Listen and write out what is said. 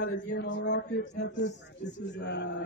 The DML rocket, Tethys. This is